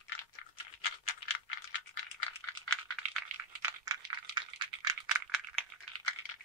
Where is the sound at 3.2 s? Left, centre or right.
Right.